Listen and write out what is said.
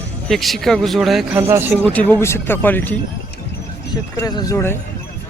एक शिकागो जोड आहे. खांदा, शिंगोटी बघू शकता, क्वालिटी. शेतकऱ्याचा जोड आहे.